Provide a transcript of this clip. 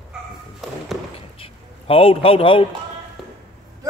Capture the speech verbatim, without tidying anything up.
Hold, hold, hold.